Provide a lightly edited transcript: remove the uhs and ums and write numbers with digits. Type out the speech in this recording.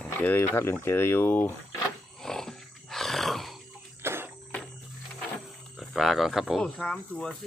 เจออยู่ครับยังเจออยู่ ปลาก่อนครับผม โอ้สามตัว